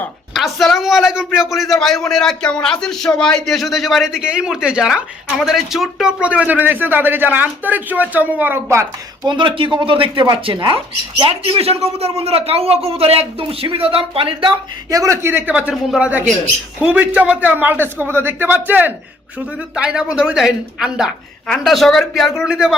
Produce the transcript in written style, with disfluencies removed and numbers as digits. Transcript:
আসসালামু আলাইকুম প্রিয় কলিজার ভাই বোনেরা, কেমন আছেন সবাই? দেশ ও দেশের বাইরে থেকে এই মুহূর্তে যারা আমাদের এই ছোট্ট প্রতিবেদন দেখছেন তাদেরকে জানা আন্তরিক শুভেচ্ছা মোবারকবাদ। বন্ধুরা কি কবুতর দেখতে পাচ্ছেন? হ্যাঁ, এক্সিবিশন কবুতর বন্ধুরা, কাউয়া কবুতর, একদম সীমিত দাম, পানির দাম। এগুলো কি দেখতে পাচ্ছেন বন্ধুরা? দেখেন খুবই চমৎকার মাল্টেস কবুতর দেখতে পাচ্ছেন। শুধু কিন্তু তাই না বন্ধুরা, ওই দেখেন আন্ডা, আন্ডা সহকারে পেয়ারগুলো নিতে।